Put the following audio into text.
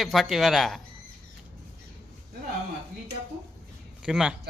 ફાકી વાળા. આમાં આટલી ચાપુ. કેમાં?